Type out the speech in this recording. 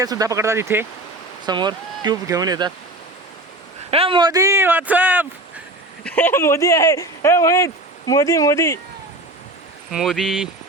सुद्धा पकडतात इथे समोर, ट्यूब घेऊन येतात. ए मोदी, व्हॉट्सअप. ए मोदी आहे. ए मोहित, मोदी, मोदी, मोदी.